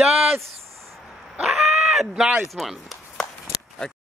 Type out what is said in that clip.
Yes! Ah, nice one.